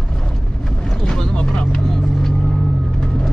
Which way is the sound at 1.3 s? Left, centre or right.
Left.